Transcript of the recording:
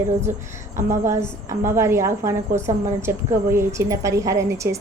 రోజు అమ్మవారి ఆహ్వానం కోసం మనం చెప్పుకోబోయే చిన్న పరిహారాన్ని చేస్తే.